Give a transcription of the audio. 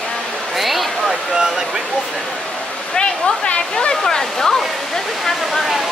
Right? Like Great Wolf then. Great Wolf, I feel like for adults, it doesn't have a lot of.